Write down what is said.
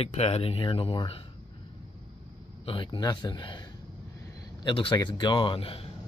Pad in here no more. Like nothing. It looks like it's gone.